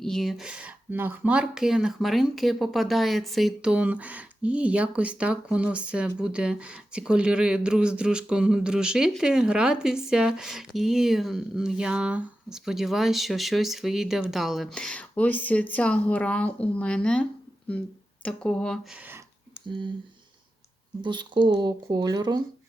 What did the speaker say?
І на хмарки, на хмаринки попадає цей тон. І якось так воно все буде, ці кольори друг з дружком дружити, гратися. І я сподіваюся, що щось вийде вдале. Ось ця гора у мене такого бускового кольору.